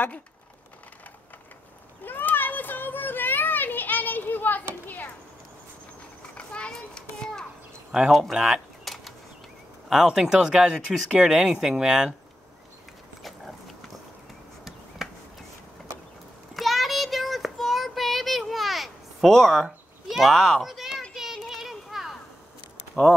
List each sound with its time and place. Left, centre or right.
2.0 s children playing: left
4.8 s a sound: left
6.3 s children playing: centre
8.1 s a sound: centre
9.8 s speech: centre
13.2 s dog: centre
16.5 s child singing: centre
20.1 s speech: centre
21.1 s a sound: centre